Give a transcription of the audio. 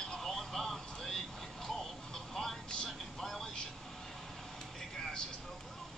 The ball in bounds. They get called for the 5-second violation. Hey guys, just a little.